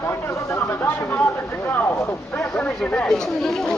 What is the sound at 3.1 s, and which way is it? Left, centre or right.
Speech, centre.